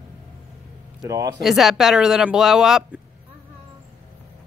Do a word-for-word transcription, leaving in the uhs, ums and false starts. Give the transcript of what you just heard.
Is it awesome? Is that better than a blow up? Uh-huh.